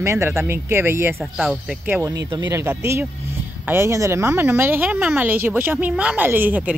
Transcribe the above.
Almendra también, qué belleza está usted, qué bonito. Mira el gatillo. Allá diciéndole, mamá, no me dejes, mamá. Le dije, vos sos mi mamá. Le dije que